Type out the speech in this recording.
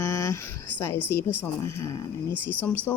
ใส่สีผสมอาหาร อันนี้สีส้มๆ